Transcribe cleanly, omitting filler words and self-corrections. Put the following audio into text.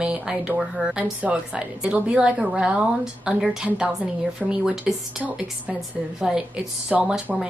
I adore her. I'm so excited. It'll be like around under 10,000 a year for me, which is still expensive, but it's so much more